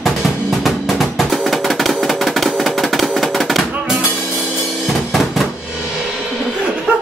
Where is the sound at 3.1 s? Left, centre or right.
Centre.